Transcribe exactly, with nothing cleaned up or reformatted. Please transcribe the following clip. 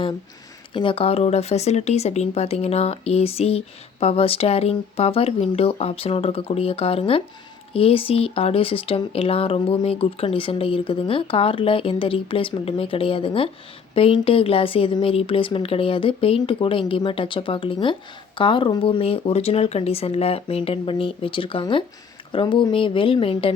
இந்த காரோட ஃபெசிலிட்டிஸ் அப்படின்னு பார்த்தீங்கன்னா A C, power steering, power window ஆப்ஷனோடு இருக்கக்கூடிய காருங்க. AC, audio system எல்லாம் ரொம்பவுமே குட் கண்டிஷனில் இருக்குதுங்க. காரில் எந்த ரீப்ளேஸ்மெண்ட்டுமே கிடையாதுங்க. பெயிண்ட்டு, கிளாஸ் எதுவுமே ரீப்ளேஸ்மெண்ட் கிடையாது. பெயிண்ட்டு கூட எங்கேயுமே டச்சப் ஆகலைங்க. கார் ரொம்பவுமே ஒரிஜினல் கண்டிஷனில் மெயின்டைன் பண்ணி வச்சுருக்காங்க. ரொம்பவுமே வெல் மெயின்டைன்.